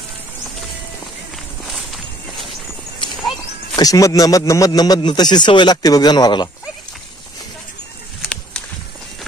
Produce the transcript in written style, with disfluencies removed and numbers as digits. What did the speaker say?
कशी मधनं मधनं मधनं मधनं तशी सवय लागते बघ जनावराला.